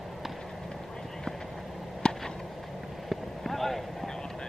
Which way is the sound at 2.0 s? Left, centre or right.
Left.